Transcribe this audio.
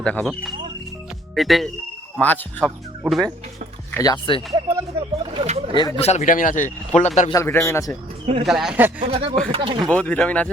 দেখাবো। এতে মাছ সব উঠবে। এই যে আসছে, এর বিশাল ভিটামিন আছে, পোল্লারদার বিশাল ভিটামিন আছে, বহুত ভিটামিন আছে।